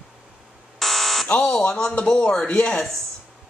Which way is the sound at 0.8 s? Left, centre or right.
Centre.